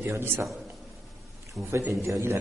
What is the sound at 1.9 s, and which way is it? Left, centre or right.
Speech, right.